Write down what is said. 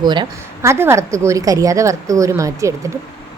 കോരാം. അത് വറുത്ത് കോരി കരിയാതെ വറുത്ത് കോരി മാറ്റിയെടുത്തിട്ട്.